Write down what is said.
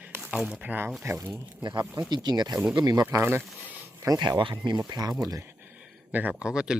เอามะพร้าวแถวนี้นะครับ ทั้งจริงๆอะแถวนู้นก็มีมะพร้าวนะ ทั้งแถวอะครับมีมะพร้าวหมดเลย นะครับเขาก็จะ